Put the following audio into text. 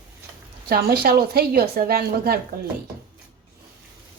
જો આ મસાલો થઈ ગયો છે, હવે આને વઘાર કરી લઈએ.